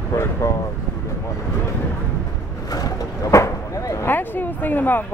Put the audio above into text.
Credit cards, I actually was thinking about